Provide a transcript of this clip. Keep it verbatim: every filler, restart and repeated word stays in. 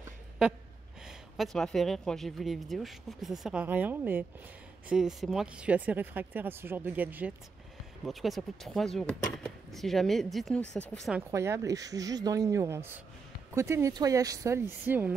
En fait, ça m'a fait rire quand j'ai vu les vidéos. Je trouve que ça sert à rien, mais c'est moi qui suis assez réfractaire à ce genre de gadget. Bon, en tout cas, ça coûte trois euros. Si jamais, dites-nous, si ça se trouve, c'est incroyable et je suis juste dans l'ignorance. Côté nettoyage sol, ici, on